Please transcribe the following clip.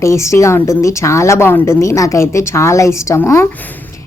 టేస్టీగా ఉంటుంది, చాలా బాగుంటుంది. నాకైతే చాలా ఇష్టము.